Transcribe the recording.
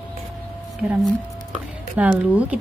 Garam. Lalu kita